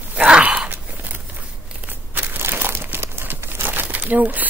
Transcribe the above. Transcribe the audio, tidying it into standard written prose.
Ah. No.